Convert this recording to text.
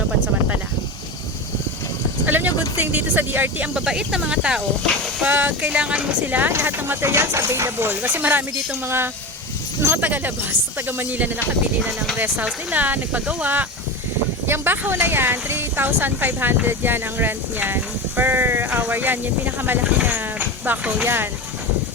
Pansamantala. Alam niyo, good thing dito sa DRT, ang babait ng mga tao. Pag kailangan mo sila, lahat ng materials available. Kasi marami ditong mga tagalabas, taga Manila na nakabili na ng rest house nila, nagpagawa. Yung backhoe na yan, 3,500 yan ang rent niyan. Per hour yan. Yung pinakamalaki na backhoe yan.